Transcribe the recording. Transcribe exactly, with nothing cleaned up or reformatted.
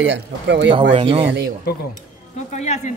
Ya, lo pruebo yo para bueno. Decirle, le digo. Coco. Coco ya.